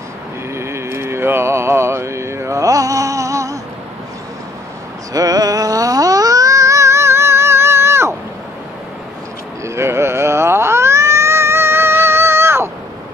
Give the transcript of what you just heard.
Yeah.